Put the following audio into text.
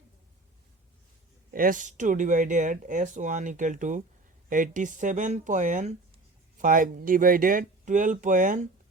S2 divided S1 equal to 87.5 divided 12.